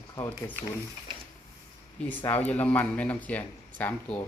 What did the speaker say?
เข้าแต่ศูนย์ พี่สาวเยอรมันแม่น้ำเชียนสามตัว